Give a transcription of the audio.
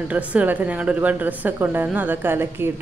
ഡ്രസ്സുകളൊക്കെ, ഞങ്ങളുടെ ഒരുപാട് ഡ്രസ്സൊക്കെ ഉണ്ടായിരുന്നു, അതൊക്കെ അലക്കിയിട്ടു.